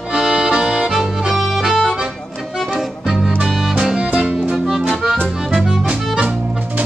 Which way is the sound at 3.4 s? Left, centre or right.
Centre.